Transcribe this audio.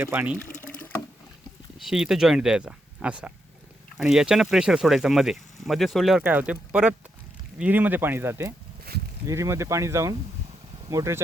पाणी शी इथं जॉईंट द्यायचा असा आणि याच्यानं प्रेशर सोडायचं मध्ये. मध्ये सोडल्यावर काय होते, परत विहिरीमध्ये पाणी जाते. विहिरीमध्ये पाणी जाऊन मोटरीच्या.